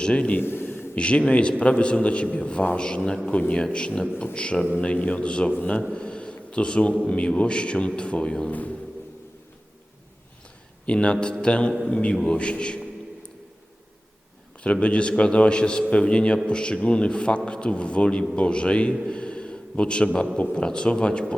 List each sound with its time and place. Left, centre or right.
0.0 s a man's voice: left
0.3 s a man's voice: left
0.9 s a man's voice: left
5.9 s a sound: centre
7.1 s a man's voice: left
8.4 s speech: left
10.8 s a man's voice: left
12.4 s a man's voice: left
14.6 s a man's voice: left
19.0 s a sound: centre
20.5 s a man's voice: centre